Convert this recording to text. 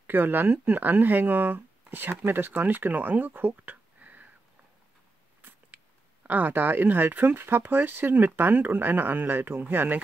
Girlandenanhänger. Ich habe mir das gar nicht genau angeguckt. Ah, da Inhalt 5 Papphäuschen mit Band und einer Anleitung. Ja, und dann